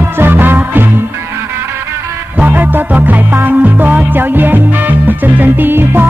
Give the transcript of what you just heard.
这大地。花儿朵朵开放多娇艳，阵阵的花。